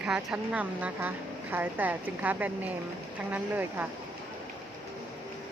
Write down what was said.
ค้าชั้นนำนะคะ ขายแต่สินค้าแบรนด์เนมทั้งนั้นเลยค่ะ